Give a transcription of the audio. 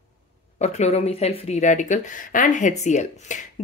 or chloromethyl free radical and HCl.